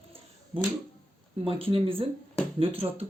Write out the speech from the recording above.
Bu makinemizin nötr hattı.